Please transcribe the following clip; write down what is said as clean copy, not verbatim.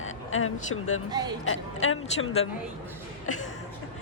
М чим дем. М чим дем.